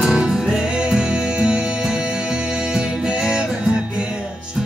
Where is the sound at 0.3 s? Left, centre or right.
Centre.